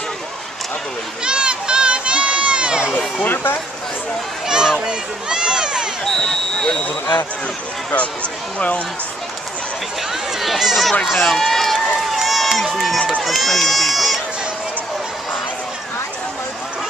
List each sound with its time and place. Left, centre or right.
1.2 s crowd: right
4.5 s a sound: centre
6.0 s speech: centre
8.5 s speech: left
10.4 s speech: centre
11.1 s run: centre
12.7 s speech: centre